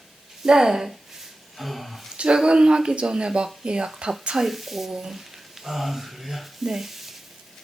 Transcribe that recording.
네. 출근하기 전에 막 예약 다 차 있고. 아, 그래요? 네.